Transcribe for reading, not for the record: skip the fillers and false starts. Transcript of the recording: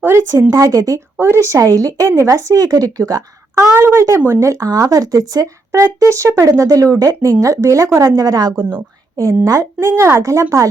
ഒരു ചിന്താഗതി, ഒരു ശൈലി എന്നിവ സ്വീകരിക്കുക. ആളുകളുടെ മുന്നിൽ ആവർത്തിച്ച് പ്രത്യക്ഷപ്പെടുന്നതിലൂടെ നിങ്ങൾ വില കുറഞ്ഞവരാകുന്നു. എന്നാൽ നിങ്ങൾ അകലം.